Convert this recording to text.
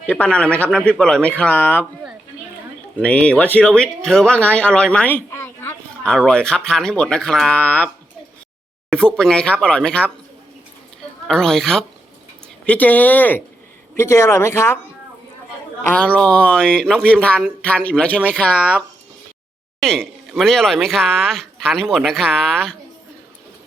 พี่ปันอร่อยไหมครับน้ำพริกอร่อยไหมครับ นี่วชิรวิทย์เธอว่าไงอร่อยไหม อร่อยครับ อร่อยครับทานให้หมดนะครับพี่ฟุกเป็นไงครับ อร่อยไหมครับ อร่อยครับ พี่เจ พี่เจอร่อยไหมครับ อร่อย น้องพิมพ์ทานอิ่มแล้วใช่ไหมครับนี่มันนี่อร่อยไหมคะ ทานให้หมดนะคะ